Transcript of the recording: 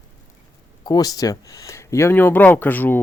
Костя. Я в нього брав, кажу.